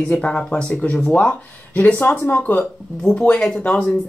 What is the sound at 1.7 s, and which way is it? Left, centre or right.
Speech, left.